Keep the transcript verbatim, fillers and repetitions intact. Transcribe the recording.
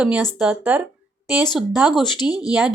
कमी असतं, तर ते सुद्धा गोष्टी या.